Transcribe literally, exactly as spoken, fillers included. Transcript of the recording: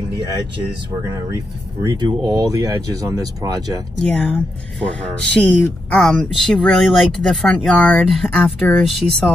The edges, we're gonna re redo all the edges on this project. Yeah. For her. She um she really liked the front yard after she saw.